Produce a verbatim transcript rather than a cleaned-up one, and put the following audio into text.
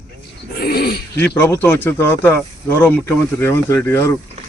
ఈ ప్రభుత్వం వచ్చిన తర్వాత గౌరవ ముఖ్యమంత్రి రేవంత్ రెడ్డి గారు.